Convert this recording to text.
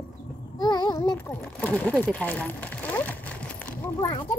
तो घुघू कैसे खाएगा?